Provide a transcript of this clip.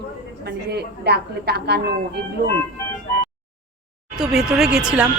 মানে যে ডাকলে তাকানো, এগুলোও নেই। তো ভেতরে গেছিলাম।